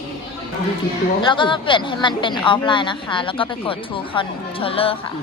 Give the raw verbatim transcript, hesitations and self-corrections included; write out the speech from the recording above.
เราก็จะเปลี่ยนให้มันเป็นออฟไลน์นะคะ แล้วก็ไปกด to controller ค่ะ